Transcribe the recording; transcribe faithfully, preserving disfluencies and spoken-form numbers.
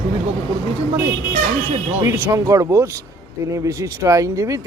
সুবীরবাবু করে দিয়েছেন, মানে মানুষের ঢল। বীরশঙ্কর বোস, তিনি বিশিষ্ট আইনজীবী।